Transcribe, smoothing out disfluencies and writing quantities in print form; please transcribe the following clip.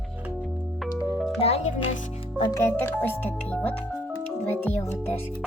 Далі в нас пакетик ось такий от. Давайте його теж.